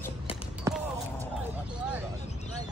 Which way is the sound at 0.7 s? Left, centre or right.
Centre.